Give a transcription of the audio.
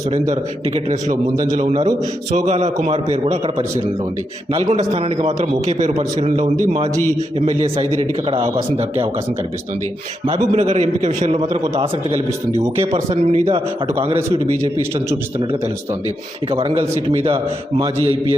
Surender ticket రేస్లో ముందంజలో ఉన్నారు. సోగాల కుమార్ పేరు కూడా అక్కడ పరిశీలనలో ఉంది. నల్గొండ స్థానానికి మాత్రం ఒకే పేరు పరిశీలనలో ఉంది. మాజీ ఎమ్మెల్యే సైదిరెడ్డికి అక్కడ అవకాశం దక్కే అవకాశం కనిపిస్తుంది. మహబూబ్ నగర్ ఎంపిక విషయంలో మాత్రం కొంత ఆసక్తి కల్పిస్తుంది. ఒకే పర్సన్ మీద అటు కాంగ్రెస్ ఇటు బీజేపీ ఇష్టం చూపిస్తున్నట్టుగా తెలుస్తోంది. ఇక వరంగల్ సీటు మీద మాజీ ఐపీఎస్